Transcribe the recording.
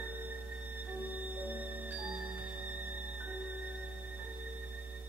(no speech)